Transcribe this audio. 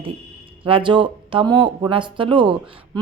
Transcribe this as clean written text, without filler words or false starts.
రజో తమో గుణస్థులు.